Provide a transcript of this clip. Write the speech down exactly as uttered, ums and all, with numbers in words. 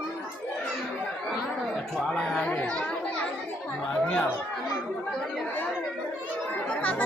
एक ठो आला आगे आगे।